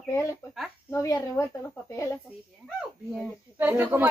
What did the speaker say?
Papeles, pues. ¿Ah? No había revuelto los papeles. Pues. Sí, bien. Bien. Pero es que como